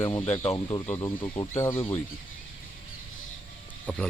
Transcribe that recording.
এর মধ্যে একটা অন্তর্তদন্ত করতে হবে বই কি। আপনার।